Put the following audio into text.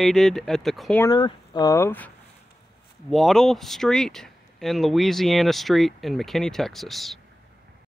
Located at the corner of Waddill Street and Louisiana Street in McKinney, Texas.